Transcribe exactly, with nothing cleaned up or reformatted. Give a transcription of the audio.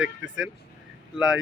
দেখতেছেন। লাইভ।